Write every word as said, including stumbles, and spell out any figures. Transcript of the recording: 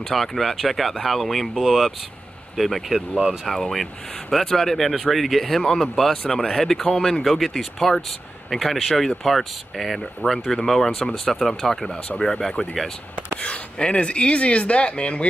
I'm talking about. Check out the Halloween blow-ups. Dude, my kid loves Halloween. But that's about it, man. Just ready to get him on the bus, and I'm gonna head to Cullman, go get these parts, and kind of show you the parts and run through the mower on some of the stuff that I'm talking about. So I'll be right back with you guys. And as easy as that, man, we